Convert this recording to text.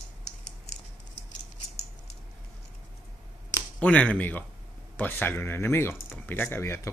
Un enemigo. Pues sale un enemigo. Pues mira que había.